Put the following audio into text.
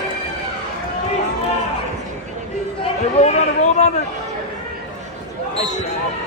Hey, roll it under, roll it under. Nice job.